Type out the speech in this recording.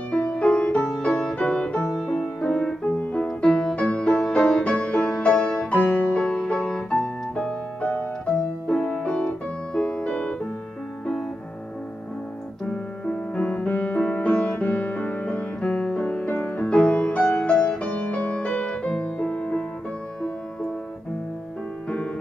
(no speech)